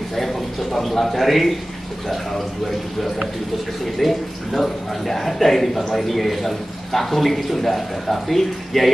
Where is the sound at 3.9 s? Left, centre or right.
Centre.